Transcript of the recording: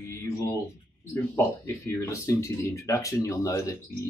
You will, well, if you're listening to the introduction, you'll know that we